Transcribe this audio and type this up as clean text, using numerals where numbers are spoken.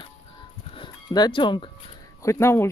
Да, Тёмка? Хоть на улице.